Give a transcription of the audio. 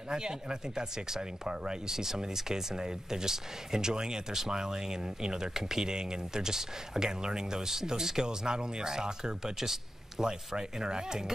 And I think that's the exciting part, right? You see some of these kids and they're just enjoying it, they're smiling, and you know, they're competing, and they're just, again, learning those skills, not only of soccer, but just life, right? Interacting.